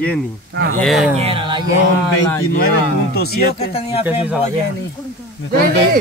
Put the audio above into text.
Jenny. Con 29.7. Yo que tenía fe en vos, Jenny.